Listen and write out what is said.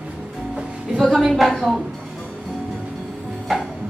Before coming back home.